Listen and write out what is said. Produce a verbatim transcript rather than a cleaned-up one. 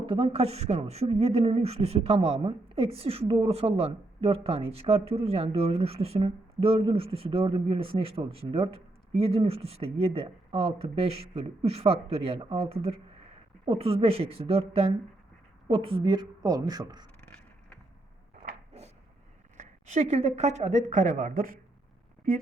Noktadan kaç üçgen oluşur? yedinin üçlüsü tamamı. Eksi şu doğrusal olan dört taneyi çıkartıyoruz. Yani dördün üçlüsünü. dördün üçlüsü dördün birlisine eşit olduğu için dört. yedinin üçlüsü de yedi, altı, beş bölü üç faktöriyel altıdır. otuz beş eksi dörtten otuz bir olmuş olur. Şekilde kaç adet kare vardır? bir.